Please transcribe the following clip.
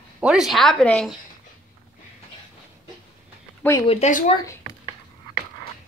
What is happening? Wait, would this work?